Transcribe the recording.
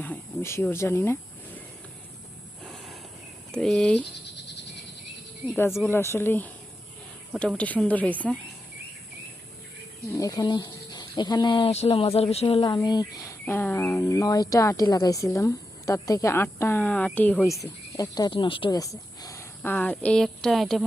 হয়, আমি শিওর জানি না। তো এই গাছগুলো আসলে মোটামুটি সুন্দর হয়েছে। এখানে এখানে আসলে মজার বিষয় হলো আমি 9টা আটি লাগাইছিলাম, তার থেকে 8টা আটি হয়েছে, একটা আটি নষ্ট গেছে। আর এই একটা এটা।